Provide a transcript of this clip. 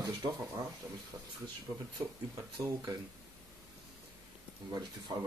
Der Stoff am Arsch, da hab ich grad frisch überzogen. Und weil ich zu faul war,